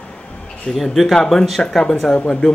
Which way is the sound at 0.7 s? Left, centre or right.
Centre.